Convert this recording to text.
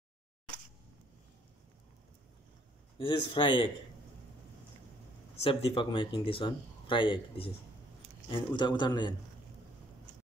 This is fry egg. Chef Deepak making this one. Fry egg this is. And uta uta.